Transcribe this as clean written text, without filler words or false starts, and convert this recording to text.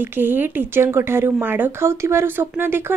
କେହି ଟିଚରଙ୍କ ଠାରୁ ମାଡ଼ ଖାଉଥିବାର ସ୍ୱପ୍ନ ଦେଖନ୍ତି।